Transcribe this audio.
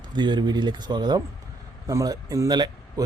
പുതിയൊരു വീഡിയോയിലേക്ക് സ്വാഗതം. നമ്മൾ ഇന്നലെ ഒരു